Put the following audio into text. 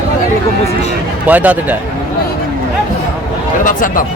1,25,000। কয় দাঁত এটা? এটা দাঁত চার দাঁত।